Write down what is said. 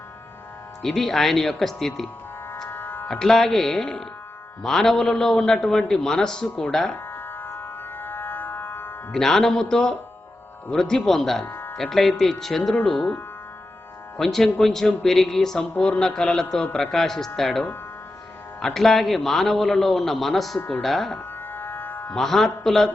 ఇది ఆయన యొక్క స్థితి. అట్లాగే మానవులలో ఉన్నటువంటి మనస్సు కూడా జ్ఞానముతో వృద్ధి పొందాలి. ఎట్లయితే చంద్రుడు కొంచెం కొంచెం పెరిగి సంపూర్ణ కళలతో ప్రకాశిస్తాడో, అట్లాగే మానవులలో ఉన్న మనస్సు కూడా మహాత్ముల.